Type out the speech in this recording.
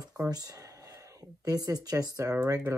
Of course, this is just a regular.